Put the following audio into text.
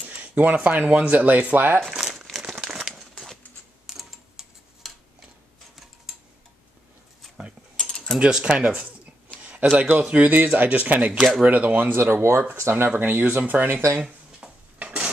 You want to find ones that lay flat. I'm just kind of, as I go through these, I just kind of get rid of the ones that are warped because I'm never going to use them for anything.